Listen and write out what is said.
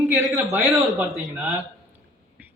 இங்கே இருக்கிற பைரவர் பார்த்தீங்கன்னா.